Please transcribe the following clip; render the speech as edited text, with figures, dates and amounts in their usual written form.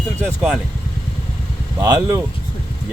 చేసుకోవాలి వాళ్ళు.